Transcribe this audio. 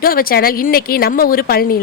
To our channel. இன்னைக்கு நம்ம ஊர் பழனியில்.